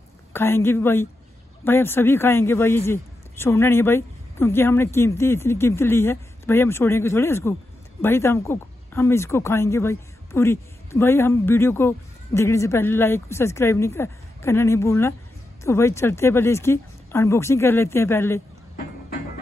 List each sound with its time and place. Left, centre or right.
0.3 s a man's voice: centre